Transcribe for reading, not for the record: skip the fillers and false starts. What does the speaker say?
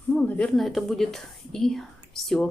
Ну, наверное, это будет и все.